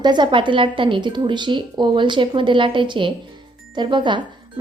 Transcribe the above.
चपाती लाटताना ती थोडीशी ओव्हल शेपमध्ये लाटायची आहे. तर बघा.